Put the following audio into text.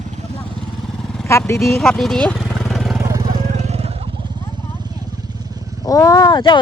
ขับดีๆขับดีๆ โอ้เจ้า